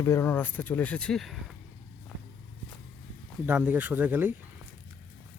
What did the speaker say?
বেরোনোর রাস্তায় চলে এসেছি। ডান দিকে সোজা গেলেই।